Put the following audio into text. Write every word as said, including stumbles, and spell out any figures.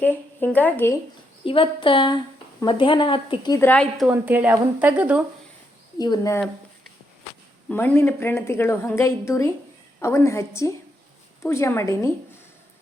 Okay, ಹೀಗಾಗಿ ಇವತ್ತು ಮಧ್ಯಾಹ್ನ ತಿಕ್ಕಿದ್ರಾಯ್ತು ಅಂಥೇಳಿ ಅವನ್ನ ತೆಗೆದು ಇವನ್ನ ಮಣ್ಣಿನ ಪ್ರಣತಿಗಳು ಹಂಗೆ ಇದ್ದು ರೀ, ಅವನ್ನ ಹಚ್ಚಿ ಪೂಜೆ ಮಾಡೀನಿ.